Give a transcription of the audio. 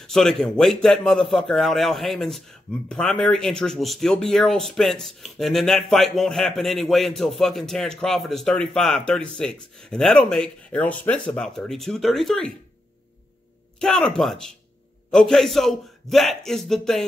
So they can wait that motherfucker out. Al Haymon's primary interest will still be Errol Spence. And then that fight won't happen anyway until fucking Terence Crawford is 35, 36. And that'll make Errol Spence about 32, 33. Counterpunch. Okay, so that is the thing.